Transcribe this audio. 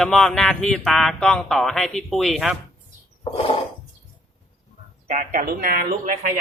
จะมอบหน้าที่ตากล้องต่อให้พี่ปุ้ยครับ กรุณาลุกและขยับ